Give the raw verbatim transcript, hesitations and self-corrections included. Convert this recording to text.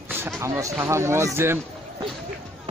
আমরা সাহা মোয়াজ্জেম।